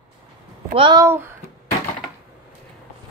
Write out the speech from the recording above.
Well,